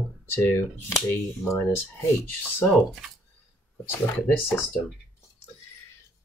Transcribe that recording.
To B minus H. So let's look at this system.